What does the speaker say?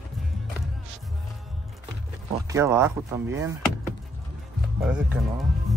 O aquí abajo también. Parece que no.